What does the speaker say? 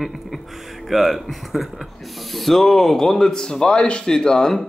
Geil. So, Runde 2 steht an.